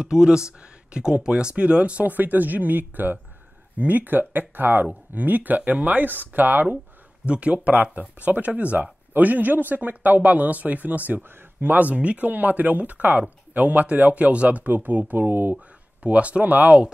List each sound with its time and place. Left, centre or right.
0.0 s speech: centre
2.1 s speech: right
7.2 s speech: right
16.0 s speech: right